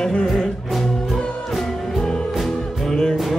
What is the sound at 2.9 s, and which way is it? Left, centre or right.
Music, centre.